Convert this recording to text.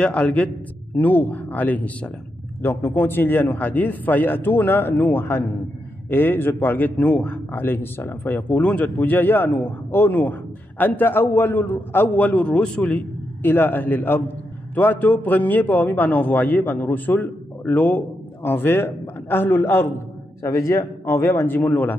Al get Nouh alayhi salam. Donk, nou kontign lir nou hadith, فيأتون نوحا. E zot pou al get Nouh alayhi salam. فيقولون, zot pou dir, يا نوح, o Nouh, أنت أول الرسل إلى أهل الأرض. Twa, to premie parmi bann anvwaye, bann rusul, anver bann ahlul ard. Savedir anver bann dimoun lor later.